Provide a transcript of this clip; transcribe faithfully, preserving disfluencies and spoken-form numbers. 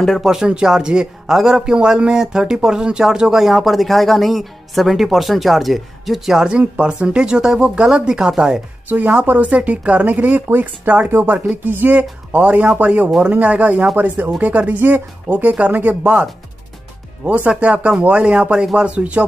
Hundred percent charge है। अगर आपके मोबाइल में thirty percent charge होगा यहाँ पर दिखाएगा नहीं seventy percent charge है। जो चार्जिंग परसेंटेज होता है वो गलत दिखाता है। सो यहाँ पर उसे ठीक करने के लिए क्विक स्टार्ट के ऊपर क्लिक कीजिए और यहाँ पर ये वार्निंग आएगा, यहाँ पर इसे ओके कर दीजिए। ओके करने के बाद हो सकता है आपका मोबाइल यहाँ पर एक बार स्विच ऑफ।